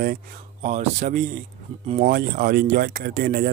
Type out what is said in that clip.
और सभी मौज और एंजॉय करते नजर।